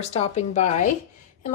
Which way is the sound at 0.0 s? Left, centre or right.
Centre.